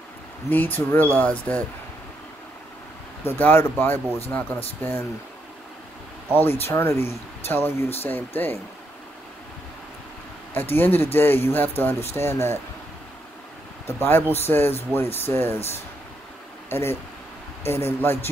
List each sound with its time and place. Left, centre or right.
0.5 s speech: left
3.3 s speech: left
6.3 s speech: left
10.5 s speech: left
13.8 s speech: left